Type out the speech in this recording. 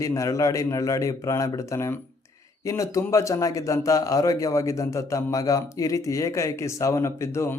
ನರಳಾಡಿ ನರಳಾಡಿ ಪ್ರಾಣ ಬಿಡ್ತಾನೆ. ಇನ್ನು ತುಂಬ ಚೆನ್ನಾಗಿದ್ದಂಥ, ಆರೋಗ್ಯವಾಗಿದ್ದಂಥ ತಮ್ಮ ಮಗ ಈ ರೀತಿ ಏಕಾಏಕಿ ಸಾವನ್ನಪ್ಪಿದ್ದು.